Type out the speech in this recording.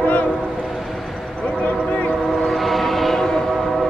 Go. Don't let me.